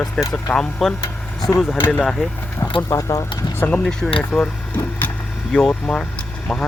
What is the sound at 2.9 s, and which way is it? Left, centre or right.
Speech, left.